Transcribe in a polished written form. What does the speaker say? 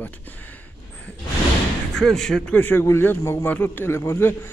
თქვენ შეგვიძლიათ მოგმართოთ ტელეფონზე.